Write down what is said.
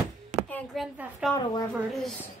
And Grand Theft Auto, wherever it is.